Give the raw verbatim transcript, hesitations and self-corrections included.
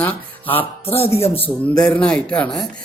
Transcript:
അത്രയധികം സുന്ദരനായിട്ടാണ്.